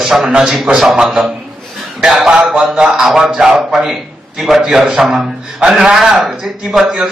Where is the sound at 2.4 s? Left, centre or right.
Centre.